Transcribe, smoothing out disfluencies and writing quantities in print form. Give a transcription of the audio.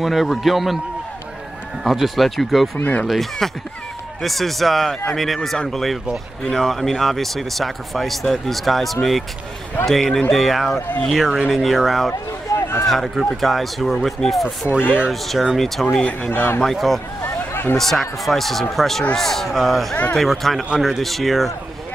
Went over Gilman. I'll just let you go from there, Lee. This is, I mean, it was unbelievable. You know, I mean, obviously the sacrifice that these guys make day in and day out, year in and year out. I've had a group of guys who were with me for 4 years, Jeremy, Tony, and Michael, and the sacrifices and pressures that they were kind of under this year.